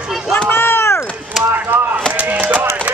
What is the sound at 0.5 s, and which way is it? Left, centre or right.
Run, left.